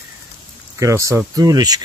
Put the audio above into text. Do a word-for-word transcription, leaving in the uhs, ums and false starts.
Красотулечка.